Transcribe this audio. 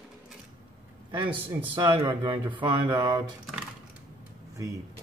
And inside we are going to find out the